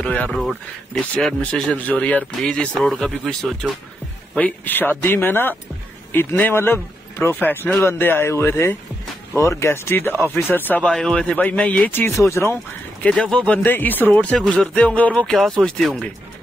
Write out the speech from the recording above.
यार road, district administration Rajouri यार please इस रोड का भी कुछ सोचो भाई। शादी में ना इतने मतलब प्रोफेशनल बंदे आए हुए थे और गेस्टेड ऑफिसर सब आए हुए थे भाई। मैं ये चीज सोच रहा हूँ कि जब वो बंदे इस रोड से गुजरते होंगे और वो क्या सोचते होंगे।